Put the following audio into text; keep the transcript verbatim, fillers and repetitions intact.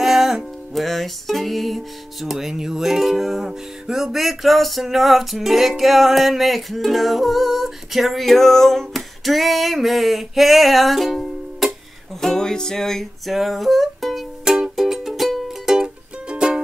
Where you see, so when you wake up, we'll be close enough to make out and make love. Carry on dreaming. I'll hold you till you don't.